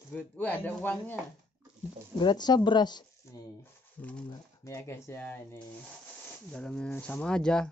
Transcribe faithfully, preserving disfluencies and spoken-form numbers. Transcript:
Good. Wah, ada uangnya. Gratis beras. Nih. Oh, enggak. Ini ya guys ya, ini. Dalamnya sama aja.